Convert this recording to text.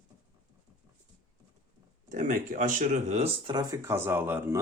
Demek ki aşırı hız trafik kazalarını